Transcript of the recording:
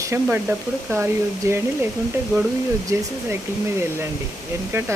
వర్షం పడ్డప్పుడు car use చేయండి, లేకుంటే గొడుగు యూజ్ చేసి సైకిల్ మీద వెళ్ళండి. వెనకట.